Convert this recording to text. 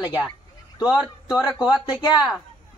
লেগা। তোরে কোয়ার থেকে।